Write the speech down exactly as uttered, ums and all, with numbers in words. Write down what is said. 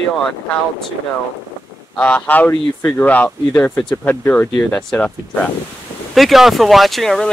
On how to know, uh, how do you figure out either if it's a predator or deer that set off your trap. Thank you all for watching. I really